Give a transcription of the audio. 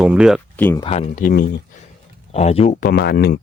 ผมเลือกกิ่งพันธุ์ที่มีอายุประมาณ 1